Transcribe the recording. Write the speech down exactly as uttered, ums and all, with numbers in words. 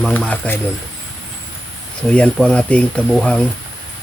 Mga ka-idol. So yan po ang ating kabuhang.